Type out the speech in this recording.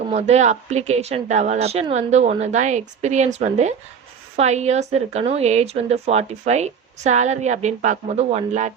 போது அப்ளிகேஷன் டெவலப்ஷன் வந்து ஒன்று தான். எக்ஸ்பீரியன்ஸ் வந்து 5 இயர்ஸ் இருக்கணும். ஏஜ் வந்து 45. சேலரி அப்படின்னு பார்க்கும்போது 1 லேக்.